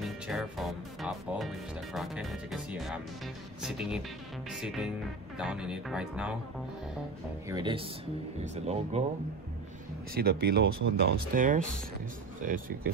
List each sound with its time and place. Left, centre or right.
0.0 s music: centre
3.6 s speech: centre
7.4 s speech: centre
10.1 s speech: right